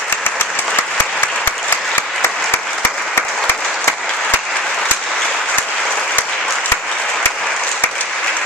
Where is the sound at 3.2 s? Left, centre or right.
Centre.